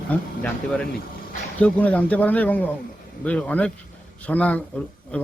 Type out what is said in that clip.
হ্যাঁ? জানতে পারেননি? কেউ কোনো জানতে পারে না এবং অনেক সোনা।